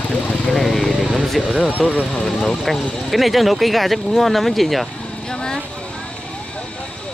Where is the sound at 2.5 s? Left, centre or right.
Centre.